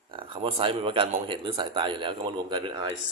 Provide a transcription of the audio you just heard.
คำว่า sight เป็นว่าการมองเห็นหรือสายตาอยู่แล้วก็มารวมกันเป็น eye.